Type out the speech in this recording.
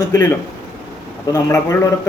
നിൽക്കില്ലല്ലോ. അപ്പോൾ നമ്മളെപ്പോലുള്ളവരൊക്കെ.